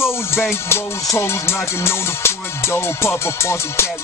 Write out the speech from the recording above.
Bank rolls, hoes knocking on the front door, puff up on some Cali.